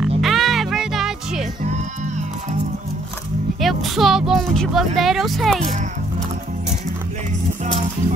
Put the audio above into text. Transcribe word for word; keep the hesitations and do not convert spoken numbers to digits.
Ah, é verdade. Eu sou bom de bandeira, eu sei.